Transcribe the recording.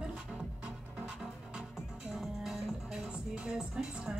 And I will see you guys next time.